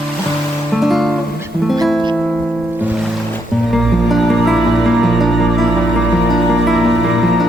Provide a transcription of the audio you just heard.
(no speech)